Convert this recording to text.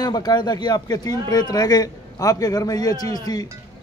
हैं बाकायदा कि आपके 3 प्रेत रह गए, आपके घर में ये चीज़ थी।